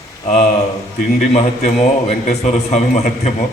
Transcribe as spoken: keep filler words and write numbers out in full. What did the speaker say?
ఆ తిండి మహత్యమో, వెంకటేశ్వర స్వామి మహత్యమో.